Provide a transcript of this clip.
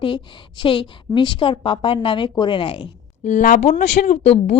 সেই মিশকার পাপার নামে করে নেয়। লাবণ্য সেনগুপ্ত।